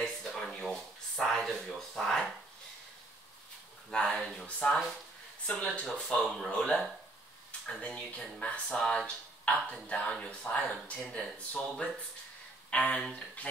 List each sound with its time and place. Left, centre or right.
0.0 s a sound: centre
3.9 s speech: centre
4.6 s speech: left
5.5 s speech: centre